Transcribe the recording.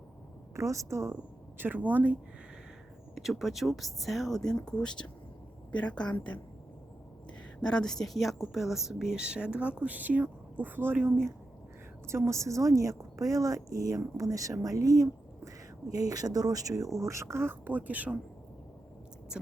Просто червоний чупа-чупс — це один кущ піраканти. На радостях я купила собі ще два кущі у флоріумі. В цьому сезоні я купила, і вони ще малі. Я їх ще дорощую у горшках поки що. Це